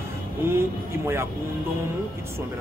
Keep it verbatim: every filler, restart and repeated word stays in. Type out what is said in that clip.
Mu imwe ya ku ndongamu itusombela.